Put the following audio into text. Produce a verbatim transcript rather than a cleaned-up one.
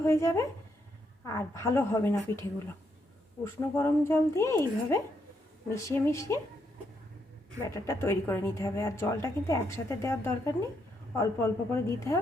হয়ে যাবে আর ভালো হবে না পিঠেগুলো। উষ্ণ গরম জল দিয়ে এইভাবে মিশিয়ে মিশিয়ে ব্যাটারটা তৈরি করে নিতে হবে। আর জলটা কিন্তু একসাথে দেওয়ার দরকার নেই, অল্প অল্প করে দিতে হবে।